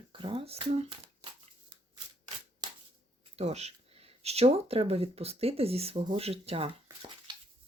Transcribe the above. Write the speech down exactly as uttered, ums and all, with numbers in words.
Прекрасно. Тож, що треба відпустити зі свого життя?